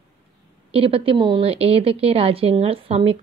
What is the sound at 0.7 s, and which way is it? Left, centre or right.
A woman's voice, right.